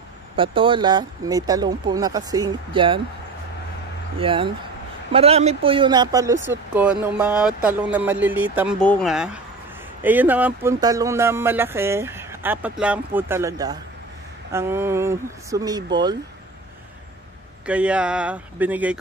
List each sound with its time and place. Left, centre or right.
0.4 s speech: centre
4.2 s speech: centre
17.6 s speech: centre